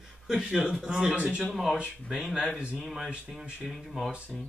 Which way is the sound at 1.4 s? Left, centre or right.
Centre.